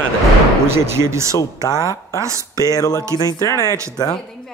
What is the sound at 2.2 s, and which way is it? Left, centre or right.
Speech, right.